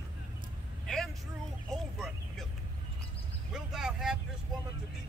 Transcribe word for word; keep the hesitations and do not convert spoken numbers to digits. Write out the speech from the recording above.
Andrew Overmiller, wilt thou have this woman to be